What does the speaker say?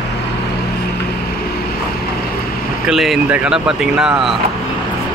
மக்களே, இந்த கடை பார்த்தீங்கன்னா.